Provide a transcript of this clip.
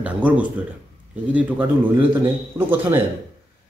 ডাঙৰ বস্তু এটা। যদি টকাটো লৈ ল'লে তেনে কোনো কথা নাই আৰু।